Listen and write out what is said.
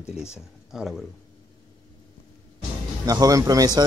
Utiliza. Ahora vuelvo. Una joven promesa.